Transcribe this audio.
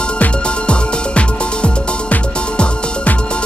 (no speech)